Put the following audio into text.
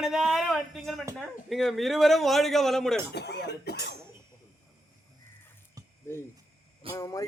மனதார வாழ்த்துங்கள் மன்னா. நீங்க இருவரும் வாழ்க வளமுடன்.